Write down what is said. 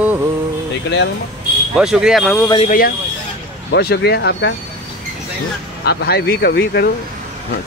बहुत शुक्रिया महबूब अली भैया, बहुत शुक्रिया आपका। आप हाई we करो। हाँ।